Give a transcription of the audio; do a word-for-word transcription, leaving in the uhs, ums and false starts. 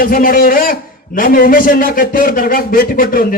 ಕೆಲಸ ಮಾಡೋರ ನಮ್ಮ ಉಮೇಶ್ ಅಣ್ಣ ಕತ್ತಿಯವ್ರ ದರ್ಗಾಕ್ ಭೇಟಿ ಕೊಟ್ರು ಒಂದಿನ.